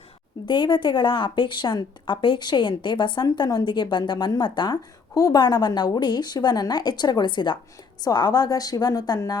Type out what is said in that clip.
ದೇವತೆಗಳ ಅಪೇಕ್ಷೆಯಂತೆ ವಸಂತನೊಂದಿಗೆ ಬಂದ ಮನ್ಮಥ ಹೂಬಾಣವನ್ನು ಹೂಡಿ ಶಿವನನ್ನು ಎಚ್ಚರಗೊಳಿಸಿದ. ಸೊ ಆವಾಗ ಶಿವನು ತನ್ನ